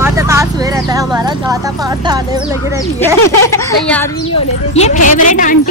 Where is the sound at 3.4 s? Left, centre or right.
Centre.